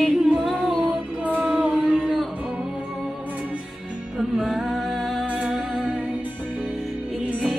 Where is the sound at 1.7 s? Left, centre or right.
Centre.